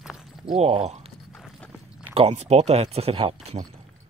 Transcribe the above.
Wow. Der ganze Boden hat sich erhebt, Mann.